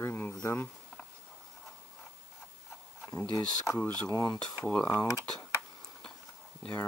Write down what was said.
Remove them. These screws won't fall out. They are